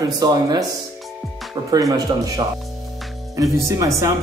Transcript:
Installing this, we're pretty much done the shop. And if you see my sound